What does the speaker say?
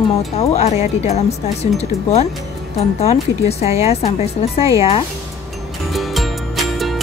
Mau tahu area di dalam stasiun Cirebon? Tonton video saya sampai selesai ya.